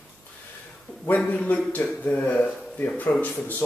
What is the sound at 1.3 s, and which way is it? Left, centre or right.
A man's voice, left.